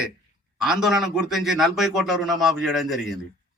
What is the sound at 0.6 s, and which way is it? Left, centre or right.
A man's voice, centre.